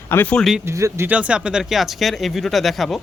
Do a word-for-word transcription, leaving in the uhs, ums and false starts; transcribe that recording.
আমি ফুল ডিটেলসে আপনাদেরকে আজকের এই ভিডিওটা দেখাবো।